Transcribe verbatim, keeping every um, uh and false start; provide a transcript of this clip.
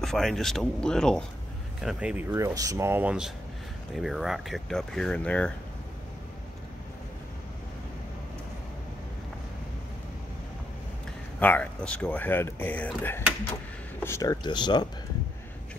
Find just a little, kind of maybe real small ones. Maybe a rock kicked up here and there. All right, let's go ahead and start this up. Check